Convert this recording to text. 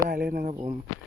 ได้เลยนะครับผม